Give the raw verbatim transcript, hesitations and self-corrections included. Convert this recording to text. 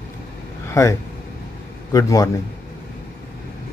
Hi, good morning.